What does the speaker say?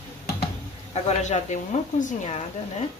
Agora já deu uma cozinhada, né?